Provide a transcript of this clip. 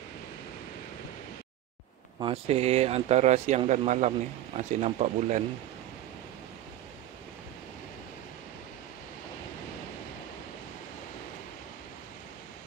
Masih antara siang dan malam ni, masih nampak bulan.